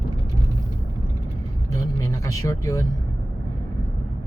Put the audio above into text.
Doon may naka-short yun.